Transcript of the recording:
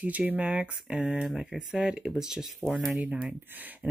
TJ Maxx, and like I said, it was just $4.99. And